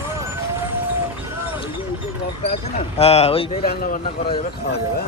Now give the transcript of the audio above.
হ্যাঁ, ওই রান্না বান্না করা যাবে, খাওয়া যাবে।